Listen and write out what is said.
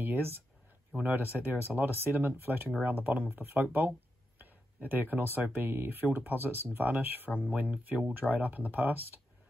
Years. You'll notice that there is a lot of sediment floating around the bottom of the float bowl. There can also be fuel deposits and varnish from when fuel dried up in the past.